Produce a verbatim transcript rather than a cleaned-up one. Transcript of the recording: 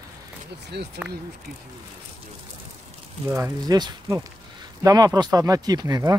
Вот с левой стороны русские живут. Да, здесь, ну, дома просто однотипные, да?